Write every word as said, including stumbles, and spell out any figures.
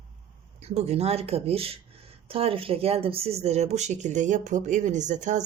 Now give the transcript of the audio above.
Bugün harika bir tarifle geldim sizlere. Bu şekilde yapıp evinizde taze